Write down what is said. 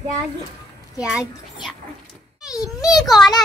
രാഗി രാഗി. ഇന്നീ കോല.